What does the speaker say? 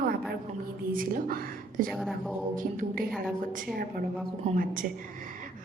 আবার ঘুমিয়ে দিয়েছিল। তো দেখো দেখো, ও কিন্তু উঠে খেলা করছে আর বড়বাবু ঘুমাচ্ছে।